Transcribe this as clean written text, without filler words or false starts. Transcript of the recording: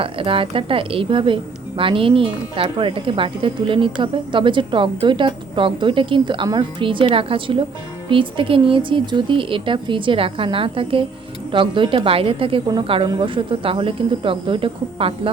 রায়তাটা এইভাবে বানিয়ে নিয়ে তারপর এটাকে বাটিতে তুলে নিতে হবে। তবে যে টক দইটা কিন্তু আমার ফ্রিজে রাখা ছিল, ফ্রিজ থেকে নিয়েছি। যদি এটা ফ্রিজে রাখা না থাকে, টক দইটা বাইরে থাকে কোনো কারণবশত, তাহলে কিন্তু টক দইটা খুব পাতলা।